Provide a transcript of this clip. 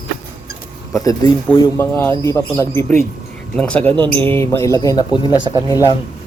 Pati din po yung mga hindi pa po nagbi-breed. Nang sa ganun, eh, mailagay na po nila sa kanilang